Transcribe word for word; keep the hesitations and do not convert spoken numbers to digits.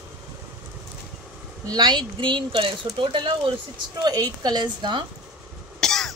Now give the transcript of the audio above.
Light green colour. So டோட்டலாக ஒரு six to eight colours தான்.